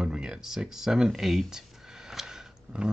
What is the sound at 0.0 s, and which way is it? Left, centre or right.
Speech, centre.